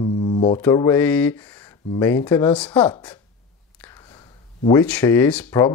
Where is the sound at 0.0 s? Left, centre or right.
Centre.